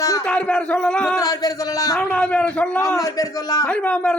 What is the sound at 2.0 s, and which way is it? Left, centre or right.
Speech, centre.